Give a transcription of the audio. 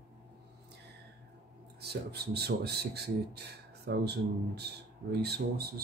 Set up some sort of 6-8,000 resources.